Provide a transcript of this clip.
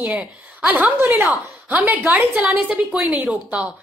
है। अल्हम्दुलिल्लाह हमें गाड़ी चलाने से भी कोई नहीं रोकता।